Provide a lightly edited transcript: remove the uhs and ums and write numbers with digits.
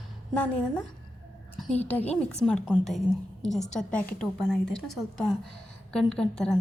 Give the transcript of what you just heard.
ನಾನೇನನ್ನು ನೀಟಾಗಿ ಮಿಕ್ಸ್ ಮಾಡ್ಕೊತಾ ಇದ್ದೀನಿ. ಜಸ್ಟ್ ಅದು ಪ್ಯಾಕೆಟ್ ಓಪನ್ ಆಗಿದ ತಕ್ಷಣ ಸ್ವಲ್ಪ ಗಂಟು ಗಂಟು ಥರ.